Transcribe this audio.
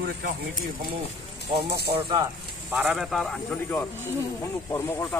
সুৰক্ষা সমিতিৰ সমূহ কৰ্মকৰ্তা, বাৰাবেটাৰ আঞ্চলিকৰ সমূহ কৰ্মকৰ্তা।